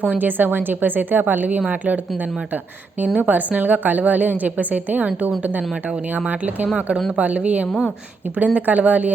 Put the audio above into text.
Phone చేసావు అని చెప్పేసి అయితే ఆ పల్లవి మాట్లాడుతుంది అనమాట. నిన్ను పర్సనల్గా కలవాలి అని చెప్పేసి అయితే అంటూ ఉంటుంది అనమాట అవని. ఆ మాటలకేమో అక్కడ ఉన్న పల్లవి ఏమో ఇప్పుడు ఎందుకు కలవాలి?